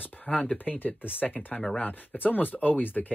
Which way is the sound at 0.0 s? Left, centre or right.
Left.